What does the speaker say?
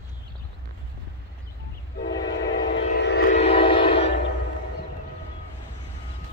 (no speech)